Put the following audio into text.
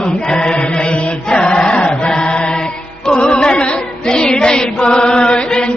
கலை காவாய் புலத்திடை போய்.